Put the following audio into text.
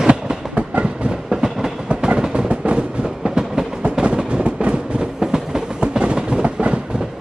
(no speech)